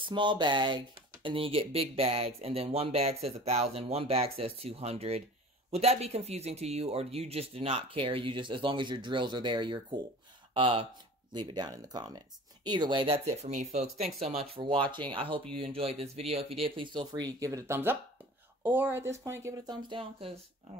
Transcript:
Small bag, and then you get big bags, and then one bag says 1,000, one bag says 200. Would that be confusing to you, or do you just do not care? You just, as long as your drills are there, you're cool. Leave it down in the comments. Either way, that's it for me, folks. Thanks so much for watching. I hope you enjoyed this video. If you did, please feel free to give it a thumbs up, or at this point, give it a thumbs down, because I don't